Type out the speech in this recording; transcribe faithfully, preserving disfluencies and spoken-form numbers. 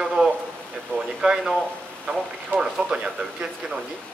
ほど、えっと、にかいの多目的ホールの外にあった受付のに。